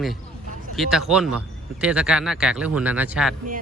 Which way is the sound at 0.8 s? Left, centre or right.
Centre.